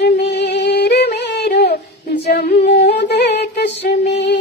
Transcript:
कश्मीर मेरो जम्मू ते कश्मीर।